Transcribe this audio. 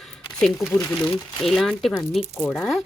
శంకు పురుగులు ఇలాంటివన్నీ కూడా.